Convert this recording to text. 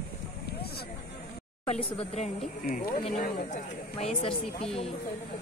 పల్లి సుభద్ర అండి. నేను వైఎస్ఆర్సీపీ.